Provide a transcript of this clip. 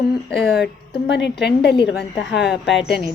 ತುಂಬಾ ಟ್ರೆಂಡಲ್ಲಿರುವಂತಹ ಪ್ಯಾಟರ್ನ್.